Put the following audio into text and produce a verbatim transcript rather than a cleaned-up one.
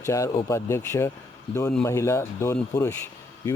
चार उपाध्यक्ष, दोन महिला, दोन पुरुष.